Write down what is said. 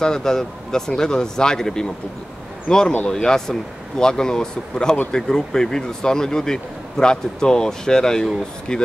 Sada da sam gledao da Zagreb ima publiku. Normalno, ja sam lagano se ufurao te grupe i vidio da stvarno ljudi prate to, šeraju, skidaju.